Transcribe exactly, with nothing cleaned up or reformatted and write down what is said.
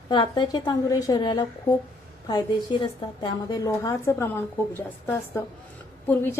तर आताचे तांदूळ हे शरीराला खूप फायदेशीर असतात, त्यामध्ये लोहाचं प्रमाण खूप जास्त असतं. पूर्वीच्या.